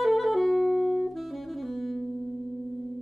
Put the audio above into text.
(no speech)